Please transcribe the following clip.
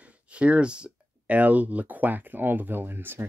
Here's L. LeQuack, all the villains right.